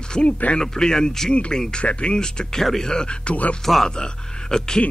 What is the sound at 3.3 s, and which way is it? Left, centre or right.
Speech, left.